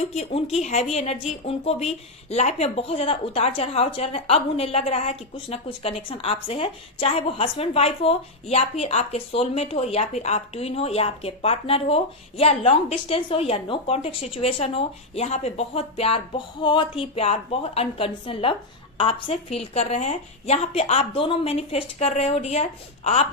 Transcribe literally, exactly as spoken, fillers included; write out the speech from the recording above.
क्योंकि उनकी heavy energy, उनको भी लाइफ में बहुत ज्यादा उतार चढ़ाव चल रहा है। अब उन्हें लग रहा है कि कुछ ना कुछ कनेक्शन आपसे है, चाहे वो हस्बैंड वाइफ हो या फिर आपके सोलमेट हो या फिर आप ट्विन हो या आपके पार्टनर हो या लॉन्ग डिस्टेंस हो या no contact situation हो। यहाँ पे बहुत प्यार, बहुत ही प्यार, बहुत अनकंडीशनल लव आपसे फील कर रहे हैं। यहाँ पे आप दोनों मैनिफेस्ट कर रहे हो डियर। आप।